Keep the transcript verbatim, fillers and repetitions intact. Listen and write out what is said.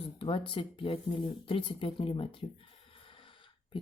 двадцять п'ять мілі... тридцять п'ять міліметрів.